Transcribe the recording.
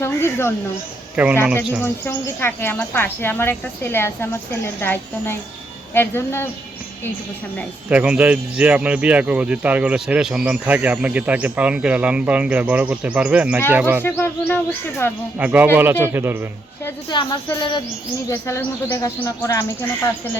সঙ্গীর জন্য। যাতে কেমন মানুষ চান? জীবন সঙ্গী থাকে আমার পাশে। আমার একটা ছেলে আছে, আমার ছেলের দায়িত্ব নাই, এর জন্য ইউটিউবের সামনে আইছি। তো এখন যাই যে আপনার বিয়ে করবো, যদি তার ঘরে ছেলে সন্তান থাকে, আপনি কি তাকে পালন করে লালন পালন করে বড় করতে পারবেন, নাকি আবার হ্যাঁ, অবশ্যই পারবো না, অবশ্যই পারবো। নাকি অবহেলা চোখে ধরবেন? সে যদি আমার ছেলের নিজের ছেলের মতো দেখাশোনা করে, আমি কেন তার ছেলে?